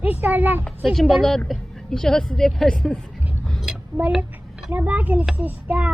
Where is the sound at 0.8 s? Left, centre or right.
Centre.